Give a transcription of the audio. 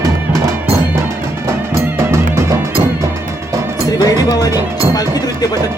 श्री भैरी भवानी पालखी नृत्य पथक.